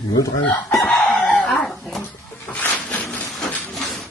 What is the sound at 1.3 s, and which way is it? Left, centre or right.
Speech, centre.